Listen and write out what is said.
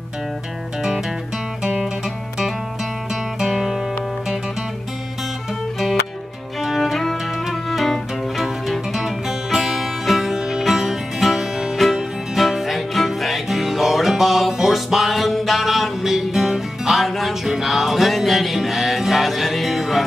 Thank you, Lord above, for smiling down on me. I'm richer now than any man has any right.